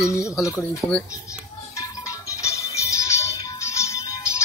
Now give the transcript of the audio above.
নিয়ে ভালো করে এইভাবে।